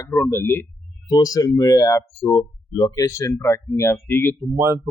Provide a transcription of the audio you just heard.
Background ಅಲ್ಲಿ social media apps, location tracking apps, ಹೀಗೆ ತುಂಬಾ.